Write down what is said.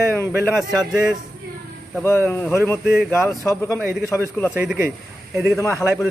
বেলডাঙ্গা সার্জেস, তারপর হরিমতি গার্লস, সব রকম এইদিকে সব স্কুল আছে। এইদিকে তোমার হালাইপুর।